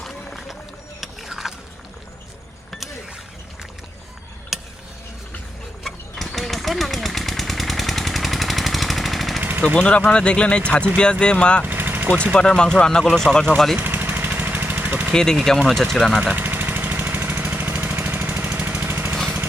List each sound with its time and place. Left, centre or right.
0.0 s run: centre
1.0 s a sound: centre
4.5 s a sound: centre
5.8 s engine: centre
9.4 s a sound: right
9.7 s speech: centre
11.6 s vehicle: right
12.1 s speech: centre
13.7 s vehicle: right
15.1 s speech: centre
16.3 s vehicle: right
19.1 s vehicle: centre